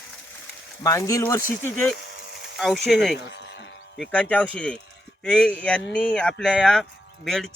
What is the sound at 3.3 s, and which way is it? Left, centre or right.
Sheep, left.